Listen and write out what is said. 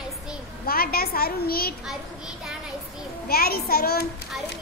Ice cream. What does Arun eat? Arun eat an ice cream. Where is Arun? Arun.